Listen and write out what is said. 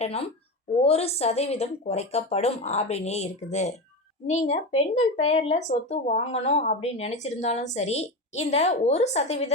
கட்டணம் 1% குறைக்கப்படும் அப்படின்னே இருக்குது. நீங்கள் பெண்கள் பெயரில் சொத்து வாங்கணும் அப்படின்னு நினச்சிருந்தாலும் சரி, இந்த 1%